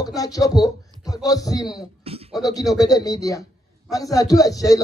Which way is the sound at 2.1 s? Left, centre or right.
Right.